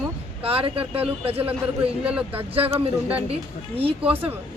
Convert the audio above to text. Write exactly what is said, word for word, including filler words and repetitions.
కార్యకర్తలు, ప్రజలందరూ కూడా ఇళ్లలో దర్జాగా మీరు ఉండండి. మీకోసం.